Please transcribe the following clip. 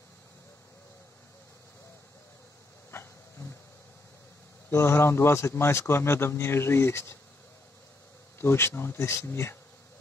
Килограмм 20 майского меда в ней уже есть. Точно в этой семье.